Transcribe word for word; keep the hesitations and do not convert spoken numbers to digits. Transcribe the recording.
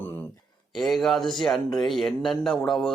ஏகாதசி அன்று என்னென்ன உணவு.